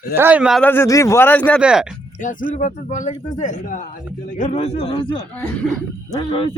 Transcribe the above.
এই মাথা তুই ভরাইস না তে। চুরি করতে বল লাগতেছে।